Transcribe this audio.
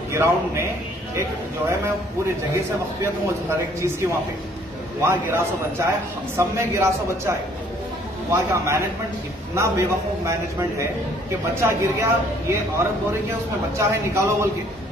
Ground में एक जो है, मैं पूरे जगह से वाकफियत हूँ हर एक चीज़ की। वहाँ पे वहाँ गिरा सो बच्चा है, सब में गिरा सो बच्चा है। वहाँ का मैनेजमेंट इतना बेवकूफ़ मैनेजमेंट है कि बच्चा गिर गया, ये औरत बोल रही है उसमें बच्चा है निकालो बोल के।